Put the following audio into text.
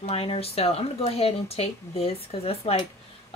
Liner. So I'm gonna go ahead and take this because that's like